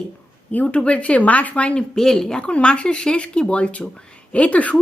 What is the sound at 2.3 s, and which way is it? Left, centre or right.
Speech, left.